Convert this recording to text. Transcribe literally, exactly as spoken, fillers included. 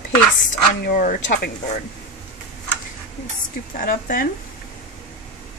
Paste on your chopping board. Scoop that up then.